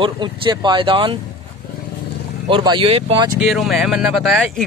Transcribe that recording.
और ऊंचे पायदान। और भाइयों ये 5 गेयरों में है, मैंने बताया।